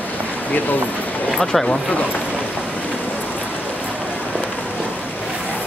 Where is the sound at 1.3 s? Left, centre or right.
Centre.